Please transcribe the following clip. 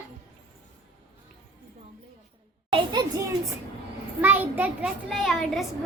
అయితే జీన్స్. మా ఇద్దరు డ్రెస్లో ఎవరి డ్రెస్?